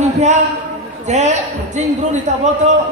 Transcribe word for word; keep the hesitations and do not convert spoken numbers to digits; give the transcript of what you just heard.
Pia je jing bru ni ta boto.